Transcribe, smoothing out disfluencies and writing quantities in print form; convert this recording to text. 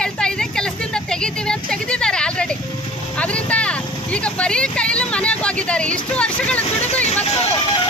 ಹೇಳ್ತಾ ಇದೆ ಕೆಲಸದಿಂದ ತೆಗಿತೀವಿ ಅಂತ ತೆಗೆದಿದ್ದಾರೆ ಆಲ್ರೆಡಿ. ಅದರಿಂದ ಈಗ ಬರೀ ಕೈಯಲ್ಲಿ ಮನೆಗೆ ಹೋಗಿದ್ದಾರೆ. ಇಷ್ಟು ವರ್ಷಗಳು ದುಡಿದು ಇವತ್ತು.